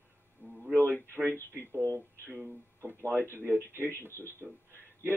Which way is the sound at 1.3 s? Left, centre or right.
Left.